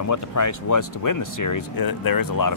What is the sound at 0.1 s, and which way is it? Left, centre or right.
Speech, left.